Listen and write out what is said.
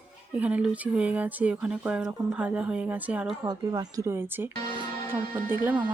এখানে লুচি হয়ে গেছে, ওখানে কয়েক রকম ভাজা হয়ে গেছে, আরও হবে বাকি রয়েছে। তারপর দেখলাম আমার।